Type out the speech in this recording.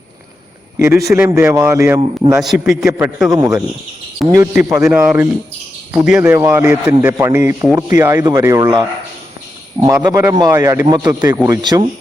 യെരൂശലേം ദേവാലയം നശിപ്പിക്കപ്പെട്ടതു മുതൽ 516 പുതിയ ദേവാലയത്തിന്റെ പണി പൂർത്തിയായതുവരെയുള്ള മതപരമായ അടിമത്തത്തെക്കുറിച്ചും.